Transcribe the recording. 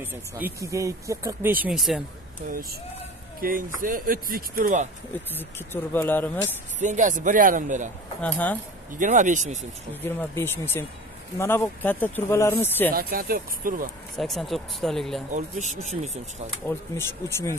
Ming so'm chiqadi. 2 ga 2 45 ming so'm. Xo'sh. Keyingisi 32 turba. 32 turbalarimiz. Стенка si 1,5 beradi. 25 ming so'm chiqadi. 25 ming so'm. Mana bu katta turbalarimizchi? 89 turba. 89 taliklar. 63 ming so'm chiqadi. 63 ming.